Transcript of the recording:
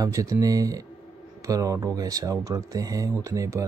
आप जितने पर auto cash out रखते हैं उतने पर।